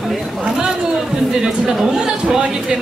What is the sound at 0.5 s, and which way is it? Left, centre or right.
A woman's voice, centre.